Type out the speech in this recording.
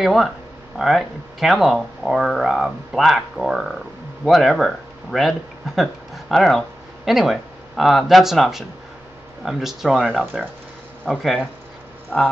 You want. All right, camo or black or whatever, red. I don't know. Anyway, that's an option. I'm just throwing it out there. Okay.